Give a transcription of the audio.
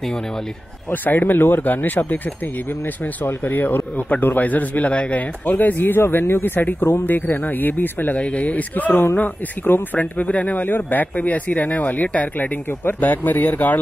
नहीं होने वाली। और साइड में लोअर गार्निश आप देख सकते हैं, ये भी हमने इसमें इंस्टॉल करी है और ऊपर डोर वाइजर्स भी लगाए गए हैं। और गाइस ये जो आप वेन्यू की साइड की क्रोम देख रहे हैं ना, ये भी इसमें लगाई गई है। इसकी क्रोम फ्रंट पे भी रहने वाली है और बैक पे भी ऐसी रहने वाली है टायर क्लैडिंग के ऊपर। बैक में रियर गार्ड।